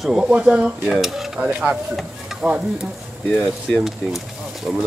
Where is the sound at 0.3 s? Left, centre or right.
Centre.